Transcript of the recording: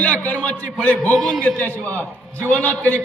कर्माची फळे भोगून घेतल्याशिवाय जीवनात कधी.